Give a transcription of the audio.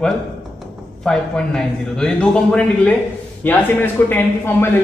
5.90। तो ये दो कंपोनेंट निकले, यहाँ से मैं इसको 10 की फॉर्म में ले।